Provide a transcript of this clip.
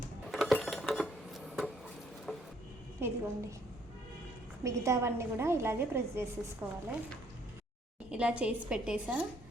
ఇదిగోండి, మిగతావన్నీ కూడా ఇలాగే ప్రెస్ చేసేసుకోవాలి. ఇలా చేసి పెట్టేసా.